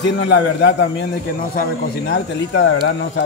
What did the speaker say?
Decirnos la verdad también de que no sabe cocinar. Telita, la verdad no sabe.